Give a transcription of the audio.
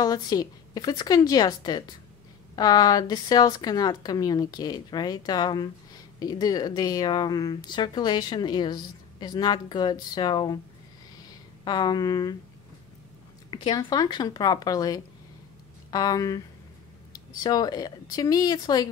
Let's see. If it's congested, the cells cannot communicate, right? The circulation is not good, so can't function properly. So to me, it's like